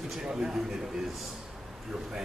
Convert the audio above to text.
Particular unit is your plan.